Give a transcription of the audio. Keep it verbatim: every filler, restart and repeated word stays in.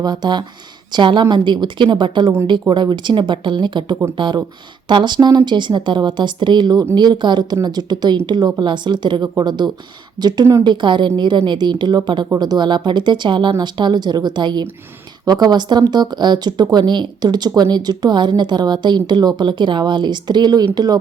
తర్వాత చాలామంది ఉతికిన బట్టలు ఉండి కూడా విడిచిన బట్టల్ని కట్టుకుంటారు. తలస్నానం చేసిన తర్వాత స్త్రీలు నీరు కారుతున్న జుట్టుతో ఇంటి లోపల అసలు తిరగకూడదు. జుట్టు నుండి కారే నీరు అనేది ఇంటిలో పడకూడదు. అలా పడితే చాలా నష్టాలు జరుగుతాయి. ఒక వస్త్రంతో చుట్టుకొని తుడుచుకొని జుట్టు ఆరిన తర్వాత ఇంటి లోపలికి రావాలి. స్త్రీలు ఇంటి లోపల.